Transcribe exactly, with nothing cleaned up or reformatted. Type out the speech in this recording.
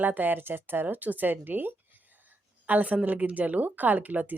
ఎలా తయారు చేస్తారో చూసేయండి. అలసందల గింజలు కాలు కిలో.